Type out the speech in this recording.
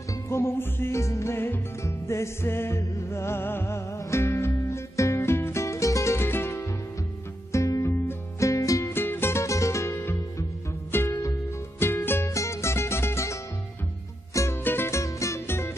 Como un cisne de seda.